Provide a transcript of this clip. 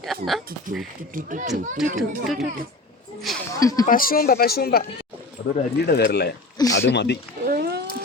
പശുമ്പ പശുമ്പ. അതൊരു അരിയുടെ പേരല്ലേ, അത് മതി.